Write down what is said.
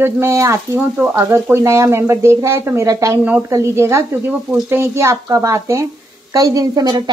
मैं आती हूँ तो अगर कोई नया मेंबर देख रहा है तो मेरा टाइम नोट कर लीजिएगा, क्योंकि वो पूछते हैं कि आप कब आते हैं। कई दिन से मेरा।